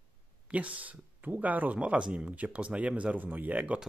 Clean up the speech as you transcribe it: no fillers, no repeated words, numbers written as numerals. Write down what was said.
Jest długa rozmowa z nim, gdzie poznajemy zarówno jego,